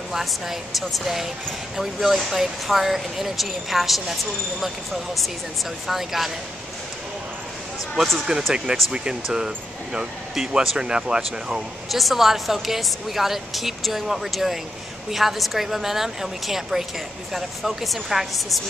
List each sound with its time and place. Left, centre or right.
0.1 s speech: centre
8.3 s speech: centre
11.9 s speech: centre